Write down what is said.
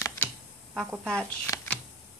Aqua Patch.